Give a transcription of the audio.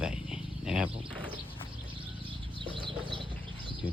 ไปนะครับผม อยู่